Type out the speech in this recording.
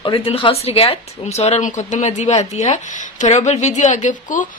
Already أنا خلاص رجعت ومصوره المقدمة دي بعديها، فرب الفيديو يعجبكم.